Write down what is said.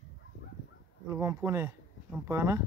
Îl vom pune în pană.